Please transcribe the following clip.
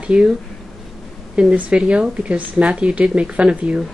Matthew in this video, because Matthew did make fun of you.